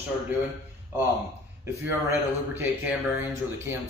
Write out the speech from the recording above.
Started doing. If you ever had to lubricate cam bearings or the cam